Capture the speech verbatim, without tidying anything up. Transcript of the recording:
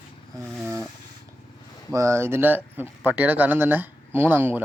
ഇതിന്റെ പട്ടിയുടെ കനം തന്നെ മൂന്നങ്കുലം.